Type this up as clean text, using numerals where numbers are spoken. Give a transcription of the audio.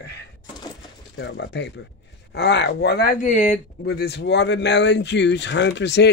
Put on my paper. Alright, what I did with this watermelon juice, 100%